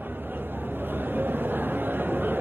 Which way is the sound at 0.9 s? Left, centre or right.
Right.